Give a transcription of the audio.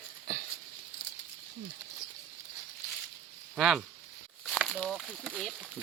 งาม ดอกที่ 11